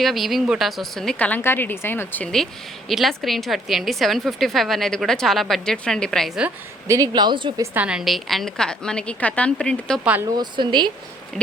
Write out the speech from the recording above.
Weaving buttas వస్తుంది, Kalamkari design వచ్చింది. ఇట్లా స్క్రీన్ షాట్ తీయండి. 755 అనేది కూడా చాలా budget friendly price. దీనికి బ్లౌజ్ చూపిస్తానండి. అండ్ మనకి కతాన్ ప్రింట్తో పళ్ళు వస్తుంది.